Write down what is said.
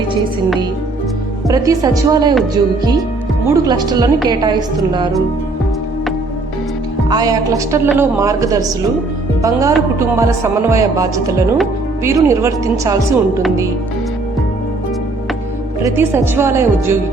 చేసింది. ప్రతి సచివాలయ ఉద్యోగికి 3 క్లస్టర్లను కేటాయిస్తున్నారు. ఆయా క్లస్టర్లలో మార్గదర్శులు బంగారు కుటుంబాల సమన్వయ బాధ్యతలను వీరు నిర్వర్తించాల్సి ఉంటుంది. ప్రతి సచివాలయ ఉద్యోగికి.